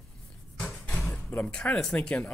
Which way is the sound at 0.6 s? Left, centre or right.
Left.